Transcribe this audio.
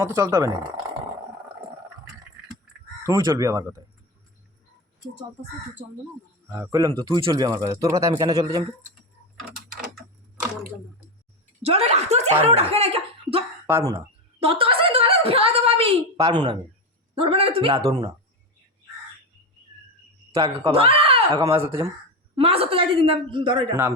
মতো চলতে হবে নাকি? তুমি চলবি আমার কথায়। কেউ চলতেছে, কেউ চলবে না। হ্যাঁ, করলাম তো, তুই চলবি আমার কথা। তোর কথা আমি কেন চলতে যাব? জলটা ডাকতে হচ্ছে, এখনো ডাকে না। পারবো না। ধরতে পারছি না, তোমার ফেলা দেবো আমি। পারবো না আমি। ধরবে না তুমি? না, ধরবো না। তো আগে কমা, আগে মাছ ধরতে যাবো। মাছ ধরতে যাইতে দিন না, ধরো এটা। না।